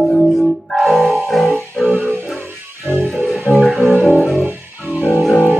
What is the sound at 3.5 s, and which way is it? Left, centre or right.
Music, right.